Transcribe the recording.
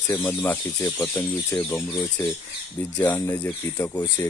છે, મધમાખી છે, પતંગિયું છે, ભમરો છે, બીજા અન્ય જે કીટકો છે.